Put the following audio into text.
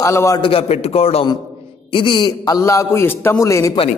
అలవాటుగా పెట్టుకోవడం ఇది అల్లాకు ఇష్టము లేని పని.